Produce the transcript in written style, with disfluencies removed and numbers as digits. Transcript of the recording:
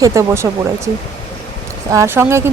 খেতে বসে পড়েছি। আর সঙ্গে কিন্তু।